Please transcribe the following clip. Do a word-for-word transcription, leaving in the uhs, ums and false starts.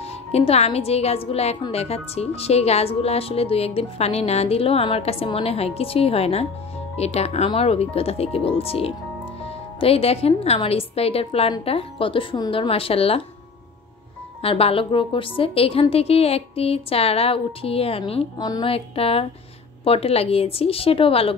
কিন্তু আমি যেই গাছগুলো এখন দেখাচ্ছি সেই গাছগুলো আসলে দুই একদিন পানি না দিলেও আমার কাছে মনে হয় কিছুই হয় না, এটা আমার অভিজ্ঞতা থেকে বলছি। তো এই দেখেন আমার স্পাইডার প্লান্টটা কত সুন্দর মাশাআল্লাহ, আর ভালো গ্রো করছে। এখান থেকে একটি চারা উঠিয়ে আমি অন্য একটা পটে লাগিয়েছি, সেটাও ভালো।